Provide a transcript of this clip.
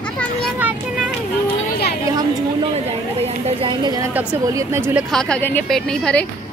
अब हम यहाँ ना ये हम झूलों में जाएंगे भाई, अंदर जाएंगे। जन्नत कब से बोली इतने झूले खा खा के इनके पेट नहीं भरे।